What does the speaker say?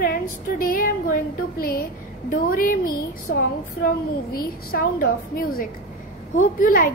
Friends, today I am going to play Do Re Mi song from movie Sound of Music. Hope you like.